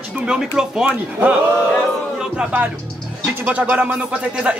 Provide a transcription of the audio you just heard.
Do meu microfone. É assim que eu trabalho. Beat Bot agora, mano, com certeza.